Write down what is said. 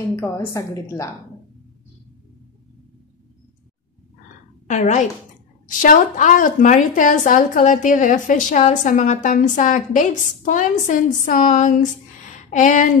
Ko saglit lang. Alright. Shout out Marites Alcala TV Official sa mga tamsak, Dave's Poems and Songs, and